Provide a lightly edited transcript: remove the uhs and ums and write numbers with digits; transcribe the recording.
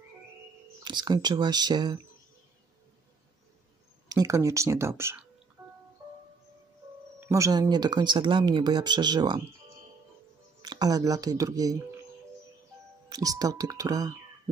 Skończyła się niekoniecznie dobrze. Może nie do końca dla mnie, bo ja przeżyłam, ale dla tej drugiej istoty, która